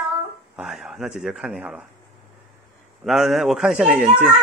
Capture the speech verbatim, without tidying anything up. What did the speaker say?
哎呀，那姐姐看你好了。来来，我看一下你的眼睛。